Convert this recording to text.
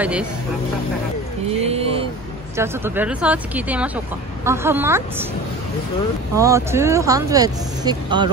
いです。じゃあちょっとベルサーチ聞いてみましょうか。あ、How much? あ、206、あ、